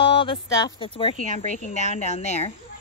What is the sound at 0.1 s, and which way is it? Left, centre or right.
A woman's voice, centre.